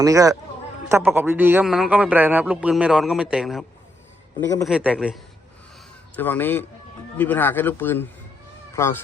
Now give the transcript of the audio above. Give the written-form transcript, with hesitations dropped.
อันนี้ก็ ถ้าประกอบดีๆก็มันก็ไม่เป็นไรนะครับ ลูกปืนไม่ร้อนก็ไม่แตกนะครับ อันนี้ก็ไม่เคยแตกเลย แต่ฝั่งนี้ มีปัญหาแค่ลูกปืน เพลา